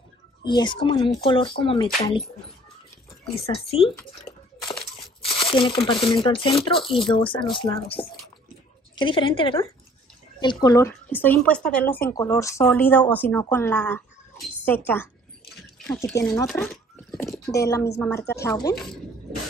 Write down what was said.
Y es como en un color como metálico. Es así. Tiene compartimento al centro y dos a los lados. Qué diferente, ¿verdad? El color. Estoy impuesta a verlas en color sólido o si no con la seca. Aquí tienen otra de la misma marca Calvin.